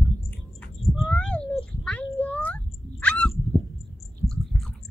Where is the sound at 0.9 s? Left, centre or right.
Centre.